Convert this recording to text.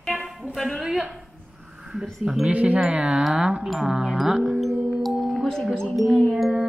Buka dulu yuk. Bersihin. Permisi sayang. Di sininya dulu. Gusi-gusinya ya.